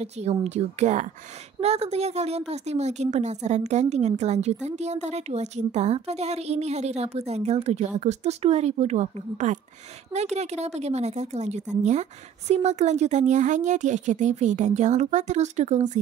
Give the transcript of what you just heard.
Cium juga. Nah, tentunya kalian pasti makin penasaran kan dengan kelanjutan di antara dua cinta pada hari ini, hari Rabu tanggal 7 Agustus 2024. Nah, kira-kira bagaimanakah kelanjutannya? Simak kelanjutannya hanya di SCTV dan jangan lupa terus dukung.